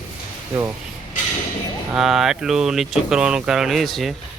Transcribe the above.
જો આ આટલું નીચું કરવાનું કારણ એ છે.